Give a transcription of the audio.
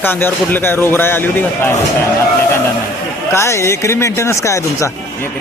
कांद्यावर कुठलं काय रोगराई आली होती का? काय नाही, काय नाही, आपल्या कांदा नाही. काय एकरी मेंटेनन्स काय आहे तुमचा? एक.